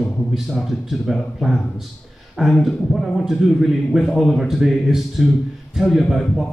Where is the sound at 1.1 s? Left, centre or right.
Centre.